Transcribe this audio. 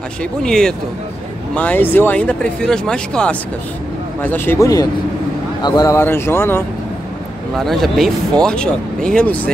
Achei bonito, mas eu ainda prefiro as mais clássicas. Mas achei bonito. Agora a laranjona, ó. Laranja bem forte, ó. Bem reluzente.